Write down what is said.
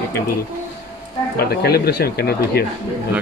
We can do, but the calibration we cannot do here.